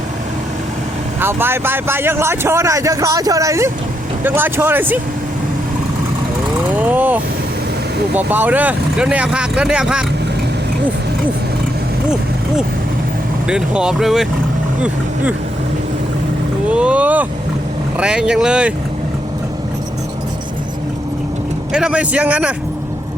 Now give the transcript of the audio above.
เอาไปไปไปยกล้อโชว์หน่อยยกล้อโชว์หน่อยสิยกล้อโชว์หน่อยสิ โอ้ อู้เบาๆเด้อเดี๋ยวแหนบหักเดี๋ยวแหนบหัก อู้อู้ อู้อู้ เดินหอบด้วยเว้ยอู้อู้ โอ้ แรงยังเลย เอ๊ะทำไมเสียงงั้นน่ะ?